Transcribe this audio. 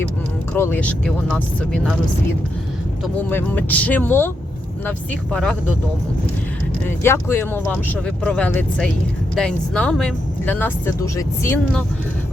Кролишки у нас собі на розвід. Тому ми мчимо на всіх парах додому. Дякуємо вам, що ви провели цей день з нами. Для нас це дуже цінно.